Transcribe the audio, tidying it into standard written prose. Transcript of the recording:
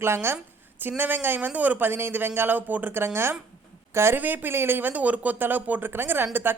சின்ன வெங்காயம் வந்து ஒரு 15 வெங்காய அளவு போட்டிருக்கிறேங்க. கருவேப்பிலை இலை வந்து ஒரு கொத்தளவு போட்டிருக்கிறேங்க. 2.